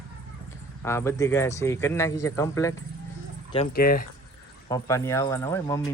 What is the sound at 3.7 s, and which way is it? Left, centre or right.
Speech, left.